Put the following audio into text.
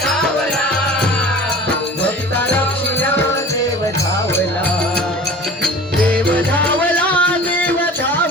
भक्ता रक्षिया देव धावला, देव धावला, देव.